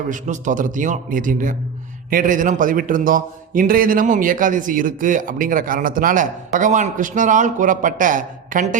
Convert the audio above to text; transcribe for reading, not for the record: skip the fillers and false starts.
விஷ்ணு ஸ்தோத்திரத்தையும் நேற்றைய தினம் பதிவிட்டிருந்தோம். இன்றைய தினமும் ஏகாதசி இருக்குது அப்படிங்கிற காரணத்தினால பகவான் கிருஷ்ணரால் கூறப்பட்ட கண்ட.